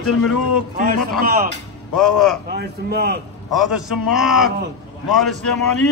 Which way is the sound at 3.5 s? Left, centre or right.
Centre.